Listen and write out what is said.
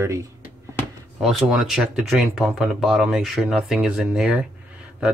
Dirty. Also want to check the drain pump on the bottom, make sure nothing is in there. That